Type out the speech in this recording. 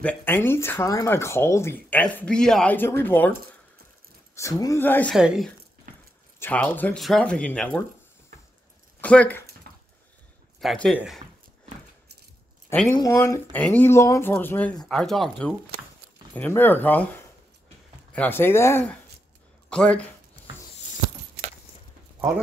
That any time I call the FBI to report, as soon as I say Child Sex Trafficking Network, click, that's it. Anyone, any law enforcement I talk to in America, and I say that, click. All